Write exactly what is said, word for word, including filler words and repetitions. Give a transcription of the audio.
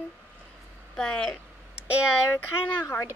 But yeah, they were kind of hard to